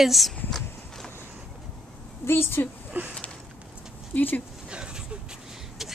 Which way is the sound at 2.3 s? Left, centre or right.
Left.